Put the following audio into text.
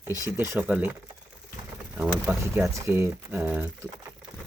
এই শীতের সকালে আমার পাখিকে আজকে।